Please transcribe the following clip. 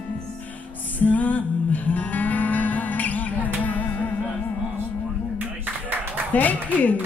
Somehow. Thank you.